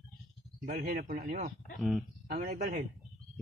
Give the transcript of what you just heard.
Balhin na po na nimo. Amo na ibalhin.